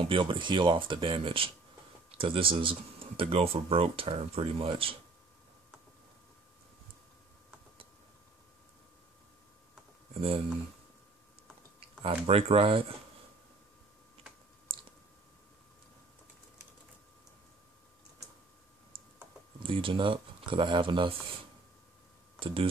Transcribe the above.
Be able to heal off the damage, because this is the go for broke turn pretty much. And then I break ride. Legion up, because I have enough to do.